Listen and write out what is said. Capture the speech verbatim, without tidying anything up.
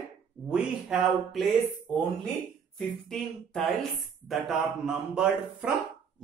We have placed only fifteen tiles that are numbered from